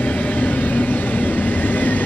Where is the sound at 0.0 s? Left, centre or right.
Left.